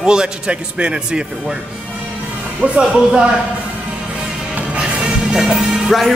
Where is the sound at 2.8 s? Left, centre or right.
Centre.